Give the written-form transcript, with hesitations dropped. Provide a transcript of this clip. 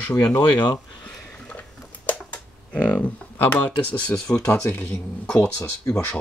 Schon wieder neu, ja. Aber das ist jetzt wirklich tatsächlich ein kurzes, überschaubares.